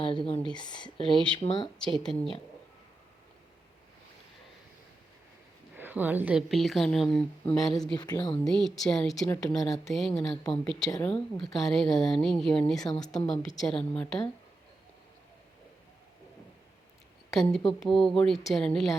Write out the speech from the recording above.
అదిగోండి రేష్మా చైతన్య వాళ్ళది పెళ్లి కాను మ్యారేజ్ గిఫ్ట్లా ఉంది. ఇచ్చినట్టున్నారు అత్తయ్య, ఇంక నాకు పంపించారు. ఇంకా కారే కదా అని ఇంక ఇవన్నీ సమస్తం పంపించారనమాట. కందిపప్పు కూడా ఇచ్చారండి.